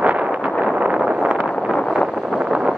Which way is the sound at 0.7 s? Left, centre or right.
Right.